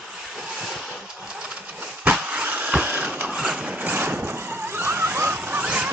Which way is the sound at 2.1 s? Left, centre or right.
Right.